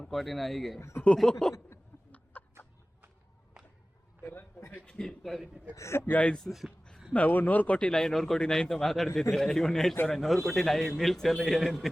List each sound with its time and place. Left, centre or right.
0.0 s a man's voice: centre
1.0 s a man's voice: centre
1.9 s a sound: left
2.3 s chicken: left
4.2 s a sound: left
4.9 s a man's voice: centre
5.7 s a man's voice: left
6.1 s a man's voice: centre
6.5 s a man's voice: centre
7.1 s speech: left
7.8 s a man's voice: centre